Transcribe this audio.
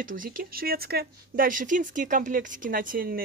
Тузики шведская. Дальше финские комплектики нательные.